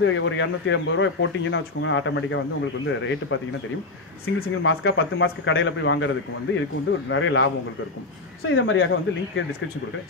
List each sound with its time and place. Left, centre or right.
0.0 s speech: left
4.4 s speech: left
8.5 s speech: left